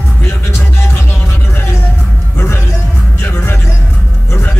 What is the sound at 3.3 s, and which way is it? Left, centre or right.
Vehicle, left.